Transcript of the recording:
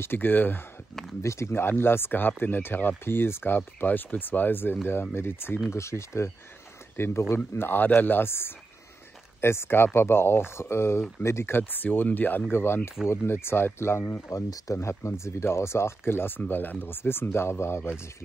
Wichtigen Anlass gehabt in der Therapie. Es gab beispielsweise in der Medizingeschichte den berühmten Aderlass. Es gab aber auch Medikationen, die angewandt wurden eine Zeit lang und dann hat man sie wieder außer Acht gelassen, weil anderes Wissen da war, weil sich